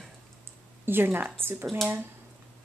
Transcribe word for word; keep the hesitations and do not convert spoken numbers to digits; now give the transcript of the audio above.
You're not Superman.